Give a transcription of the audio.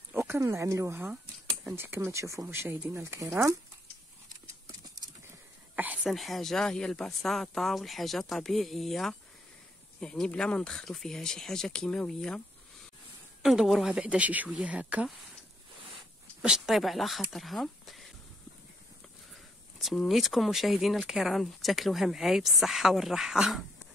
وكنعملوها انت كما تشوفوا مشاهدينا الكرام. أحسن حاجة هي البساطة والحاجة طبيعية، يعني بلا ما ندخلوا فيها شي حاجة كيماوية. ندوروها بعدا شي شوية هكا باش تطيب على خاطرها. تمنيتكم مشاهدينا الكرام تاكلوها معاي بالصحة والراحة.